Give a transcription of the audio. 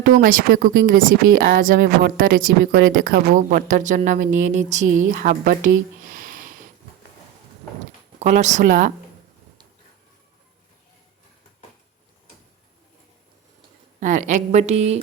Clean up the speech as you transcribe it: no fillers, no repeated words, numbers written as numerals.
To Masfia cooking recipe. আজ আমি ভর্তা রেসিপি করে দেখাবো। ভর্তার জন্য আমি নিয়ে নিচ্ছি হাফ বাটি কলার ছোলা আর এক বাটি।